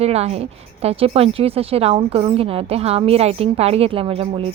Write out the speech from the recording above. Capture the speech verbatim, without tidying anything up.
आहे त्याचे पंचवीस असे राऊंड करून घेणार ते. हा मी रायटिंग पॅड घेतला आहे माझ्या मुलीचा.